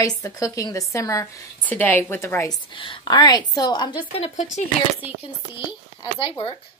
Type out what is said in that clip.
The cooking, the simmer today with the rice. All right, so I'm just going to put you here so you can see as I work.